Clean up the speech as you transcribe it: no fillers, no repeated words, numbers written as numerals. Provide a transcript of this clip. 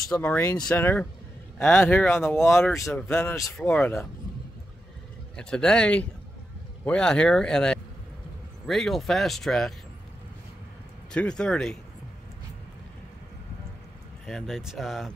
The Marine Center out here on the waters of Venice, Florida. And today we're out here in a Regal Fastrak 230, and it's